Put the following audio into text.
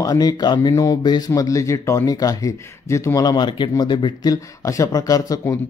अनेक अमिनो बेसमधले जे टॉनिक आहे जे तुम्हाला मार्केटमध्ये भेटतील, अशा प्रकारचं.